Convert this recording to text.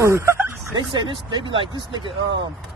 They say this, they be like, this nigga,